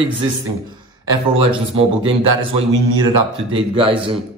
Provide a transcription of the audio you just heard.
Existing F4 Legends mobile game. That is why we need it up to date, guys. And